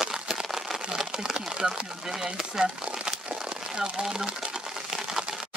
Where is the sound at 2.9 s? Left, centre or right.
Centre.